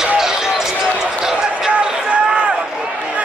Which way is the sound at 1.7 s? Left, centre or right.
Right.